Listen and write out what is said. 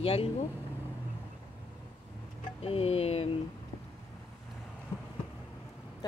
Y algo.